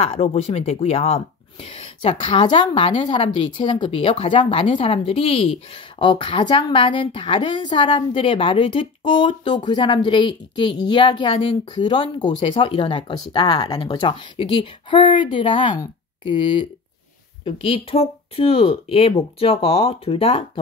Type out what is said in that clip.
로 보시면 되고요. 자, 가장 많은 사람들이, 최상급이에요. 가장 많은 사람들이 가장 많은 다른 사람들의 말을 듣고 또 그 사람들에게 이야기하는 그런 곳에서 일어날 것이다 라는 거죠. 여기 heard랑 여기 talk to의 목적어 둘 다.